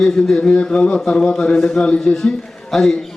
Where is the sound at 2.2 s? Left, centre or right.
Centre.